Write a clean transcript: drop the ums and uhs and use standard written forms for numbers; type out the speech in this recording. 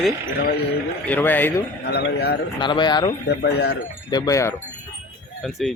25. 25. 46. 46. 76. 76. Friends.